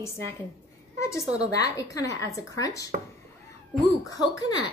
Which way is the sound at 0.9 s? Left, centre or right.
Centre.